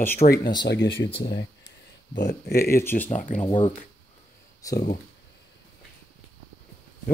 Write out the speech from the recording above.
straightness, I guess you'd say. But it's just not going to work. So.